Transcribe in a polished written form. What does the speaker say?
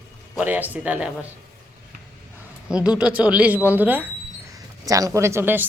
পরে আসছি তাহলে আবার। 2:40 বন্ধুরা, চান করে চলে এসছি।